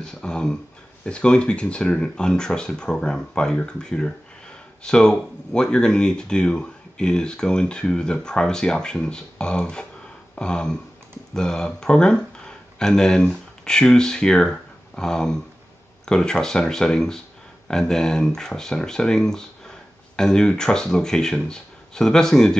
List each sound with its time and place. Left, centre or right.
0.0 s speech: centre
10.3 s a sound: centre
11.3 s speech: centre